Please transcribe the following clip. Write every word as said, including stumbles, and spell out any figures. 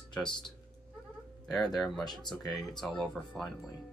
Just... There, there, Mush, it's okay. It's all over finally.